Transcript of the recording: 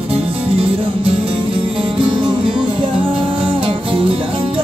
Pikirammi duka tudang.